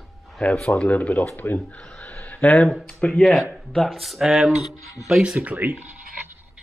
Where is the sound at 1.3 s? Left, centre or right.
Left.